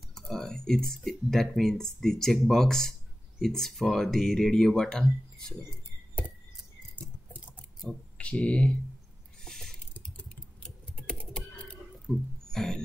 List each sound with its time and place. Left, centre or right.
0.1 s speech: centre
7.8 s speech: centre
9.4 s a sound: centre
10.6 s typing: centre
12.1 s music: centre